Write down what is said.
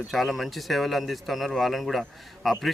చాలా మంచి సేవలు అందిస్తున్నారు. వాళ్ళని కూడా.